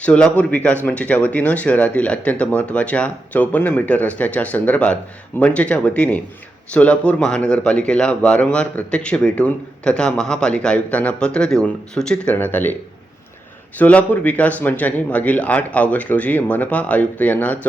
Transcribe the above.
सोलापूर विकास मंचच्या वतीनं शहरातील अत्यंत महत्त्वाच्या 54 मीटर रस्त्याच्या संदर्भात मंचच्या वतीने सोलापूर महानगरपालिकेला वारंवार प्रत्यक्ष भेटून तथा महापालिका आयुक्तांना पत्र देऊन सूचित करण्यात आले. सोलापूर विकास मंचाने मागील 8 ऑगस्ट रोजी मनपा आयुक्त यांना.